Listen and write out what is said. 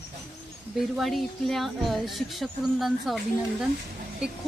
बिरवाडी इथल्या शिक्षकवृंदांचं अभिनंदन. ते खूप.